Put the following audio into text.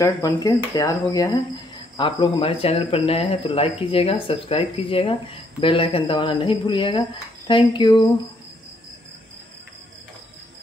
बन के तैयार हो गया है। आप लोग हमारे चैनल पर नए हैं तो लाइक कीजिएगा, सब्सक्राइब कीजिएगा, बेल आइकन दबाना नहीं भूलिएगा। Thank you.